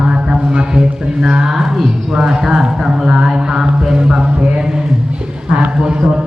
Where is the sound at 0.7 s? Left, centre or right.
Centre.